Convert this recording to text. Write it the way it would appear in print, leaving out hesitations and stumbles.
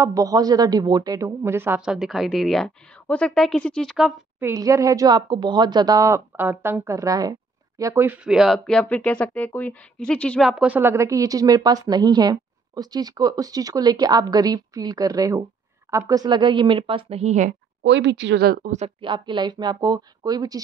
आप बहुत ज़्यादा डिवोटेड हो, मुझे साफ साफ दिखाई दे रहा है। हो सकता है किसी चीज़ का फेलियर है जो आपको बहुत ज़्यादा तंग कर रहा है, या फिर कह सकते हैं कोई किसी चीज़ में आपको ऐसा लग रहा है कि ये चीज़ मेरे पास नहीं है, उस चीज़ को लेके आप गरीब फील कर रहे हो, आपको ऐसा लग रहा है ये मेरे पास नहीं है। कोई भी चीज़ हो सकती है आपकी लाइफ में, आपको कोई भी चीज़।